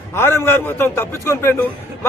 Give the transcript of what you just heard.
RM గారు మొత్తం తప్పించుకొని పోయిండు.